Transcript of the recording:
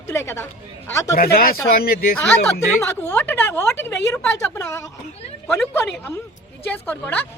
తొత్తులే కదా. ఆ తొత్తులే ప్రజాస్వామ్య దేశంలో ఆ తొత్తులు మాకు ఓటుకి 1000 రూపాయలు చొప్పున కొనుక్కొని ఇది చేసుకొని కూడా.